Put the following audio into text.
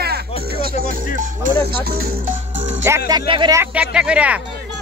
একটা একটা করে, একটা একটা করে।